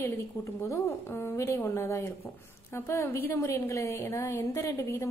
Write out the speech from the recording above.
எழுதி கூட்டும் போதும் விடை ஒன்றா தான் இருக்கும். அப்போ விகிதமுறு எண்களை, ஏன்னா எந்த ரெண்டு விகிதம்